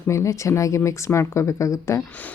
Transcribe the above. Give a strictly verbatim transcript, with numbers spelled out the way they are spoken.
ಮೇಲೆ ಚೆನ್ನಾಗಿ ಮಿಕ್ಸ್ ಮಾಡ್ಕೋಬೇಕಾಗುತ್ತೆ.